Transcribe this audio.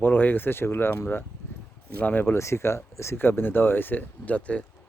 বড় হয়ে গেছে, সেগুলো আমরা গ্রামে বলে শিকা শিকা বেঁধে দেওয়া হয়েছে যাতে।